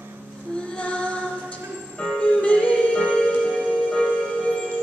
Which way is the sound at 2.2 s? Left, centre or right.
Left.